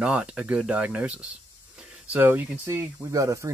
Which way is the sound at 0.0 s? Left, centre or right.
Centre.